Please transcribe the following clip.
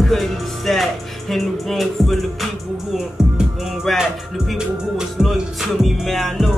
Couldn't decide in the room full of people who gon' ride, the people who was loyal to me, man, I know.